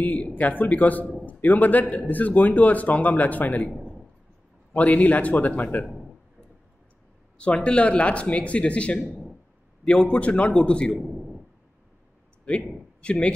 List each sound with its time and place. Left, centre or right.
0.0 s a man's voice: left
4.7 s a man's voice: left
7.6 s a man's voice: centre
13.0 s a man's voice: centre